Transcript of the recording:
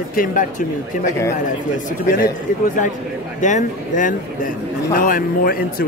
It came back to me. It came back in my life. Yes. So to be honest, it was like then, then, then, and now I'm more into